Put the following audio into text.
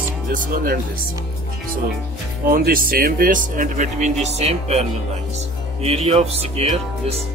This one and this. So on the same base and between the same parallel lines, area of square, this.